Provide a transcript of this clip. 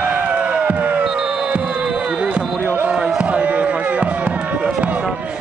ブルーシャ盛岡が1対0ファジアーノを下しました。